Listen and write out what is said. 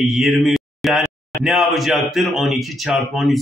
23'ten ne yapacaktır? 12 çarpı 10.